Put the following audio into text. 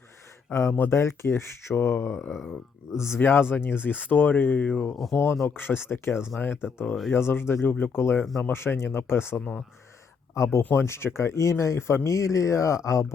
Модельки, що зв'язані з історією гонок, щось таке, знаєте, то я завжди люблю, коли на машині написано або гонщика ім'я і фамілія, або